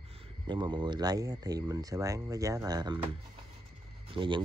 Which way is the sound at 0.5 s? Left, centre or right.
Centre.